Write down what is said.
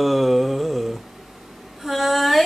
เฮ้ย